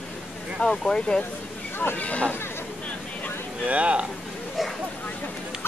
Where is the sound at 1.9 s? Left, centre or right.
Left.